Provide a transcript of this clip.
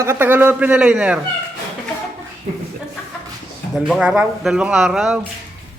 Katagal ang pinaliner? 2 araw. 2 araw.